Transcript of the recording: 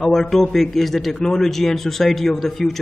Our topic is the technology and society of the future.